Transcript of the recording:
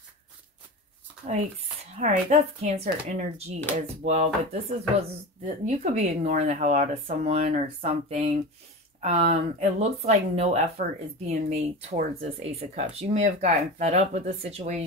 Yikes. All right, that's Cancer energy as well. But this is what you could be ignoring the hell out of someone or something. It looks like no effort is being made towards this Ace of Cups. You may have gotten fed up with the situation.